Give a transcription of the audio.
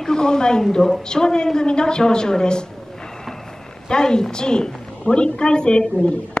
クコンバインド少年組の表彰です。第1位、森海星君。